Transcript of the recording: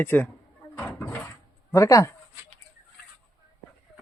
बरं का?